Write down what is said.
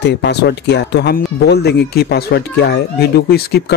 Password क्या है, तो हम बोल देंगे कि पासवर्ड क्या है। वीडियो को स्किप।